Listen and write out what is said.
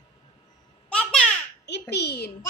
Ipin.